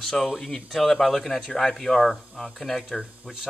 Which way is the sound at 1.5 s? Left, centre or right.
Centre.